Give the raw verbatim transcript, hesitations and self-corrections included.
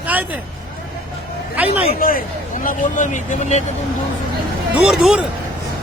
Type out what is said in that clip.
काय ते काही नाही. त्यांना बोललोय मी, ते म्हणले याच्यातून धूर सुटली. धूर धूर.